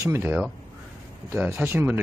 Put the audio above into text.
하시면 돼요. 일단 사시는 분들.